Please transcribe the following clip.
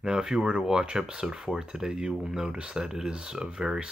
Now, if you were to watch episode 4 today, you will notice that it is a very